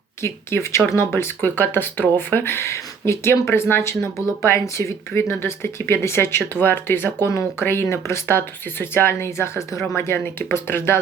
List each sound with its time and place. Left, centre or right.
0.2 s speech: left
1.4 s speech: left